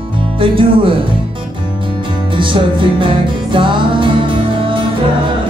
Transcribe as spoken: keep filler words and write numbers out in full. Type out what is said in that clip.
They do it in Surfing Magazine.